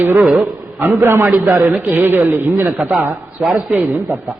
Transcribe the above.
ಇವರು ಅನುಗ್ರಹ ಮಾಡಿದ್ದಾರೆ ಅನ್ನೋಕ್ಕೆ ಹೇಗೆ ಅಲ್ಲಿ ಹಿಂದಿನ ಕಥಾ ಸ್ವಾರಸ್ಯ ಇದೆ ಅಂತ ಅರ್ಥ.